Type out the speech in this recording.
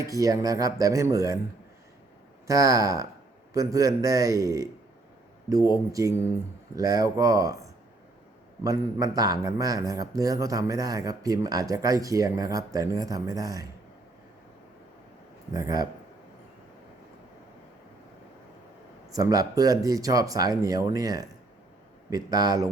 เคียงนะครับ แต่ไม่เหมือน ถ้าเพื่อนๆได้ ดูองค์จริงแล้วก็ มันต่างกันมากนะครับ เนื้อเขาทำไม่ได้ครับ พิมพ์อาจจะใกล้เคียงนะครับ แต่เนื้อทำไม่ได้ นะครับ สำหรับเพื่อนที่ชอบสายเหนียวเนี่ย ปิดตาหลวง